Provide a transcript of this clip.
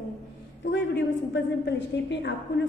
तो वही वीडियो में simple simple step है, आपको ना।